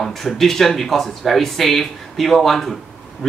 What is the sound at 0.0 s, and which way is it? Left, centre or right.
Speech, centre.